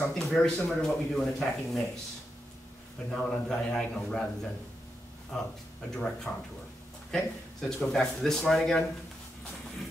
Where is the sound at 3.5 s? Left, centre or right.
Centre.